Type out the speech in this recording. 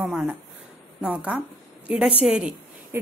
നോക്കാം. ഇടശ്ശേരി.